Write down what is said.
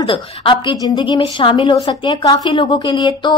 आपकी जिंदगी में शामिल हो सकते हैं। काफी लोगों के लिए तो।